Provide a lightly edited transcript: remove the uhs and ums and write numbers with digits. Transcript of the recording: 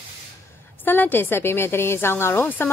ဆက်လက်တင်ဆက်ပေးမယ့်သတင်းအကြောင်းကတော့စမ